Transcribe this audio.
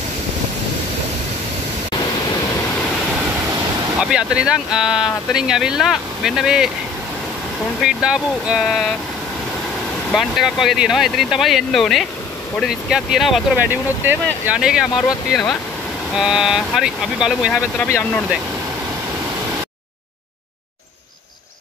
අපි අතන ඉඳන් අතනින් ඇවිල්ලා මෙන්න මේ කොන්ක්‍රීට් දාපු බන්ට් එකක් වගේ තියෙනවා. එතනින් තමයි එන්න ඕනේ. පොඩි රිස්ක් එකක් තියෙනවා වතුර වැඩි වුණොත් එහෙම යන එකේ අමාරුවක් තියෙනවා. හරි අපි බලමු එහා පැත්තට අපි යන්න ඕන දැන්.